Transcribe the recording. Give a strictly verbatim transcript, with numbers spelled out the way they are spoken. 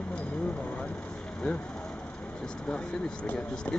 Move on. Yeah, just about finished. They got just.